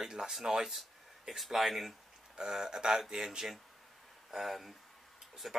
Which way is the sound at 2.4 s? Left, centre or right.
Centre.